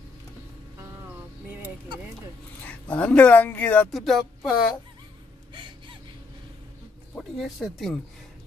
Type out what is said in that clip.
ආ මේ මේකේ නේද? බලන්න නංගි සතුට අප්පා. පොඩි කේස් එකක් තියෙන්නේ.